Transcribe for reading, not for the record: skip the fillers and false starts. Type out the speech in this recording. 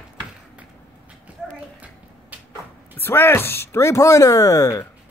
Swish! Three-pointer!